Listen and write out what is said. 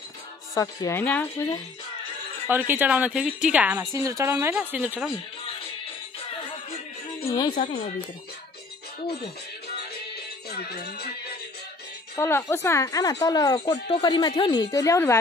सकियो होइन आमा पूजा? अरू केही चढाउन थियो कि टिका आमा? सिन्दुर चढाउनु होइन, सिन्दुर चढाउनु यहीँ छ कि यहाँभित्र? ऊ त्यहाँ भित्र तल उसमा आमा तल टोकरीमा थियो नि, त्यो ल्याउनु भयो।